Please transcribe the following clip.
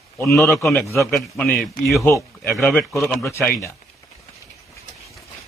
অন্যরকম এক্সাক্ট মানে ইয়ে হোক, অ্যাগ্রাভেট করুক, আমরা চাই না।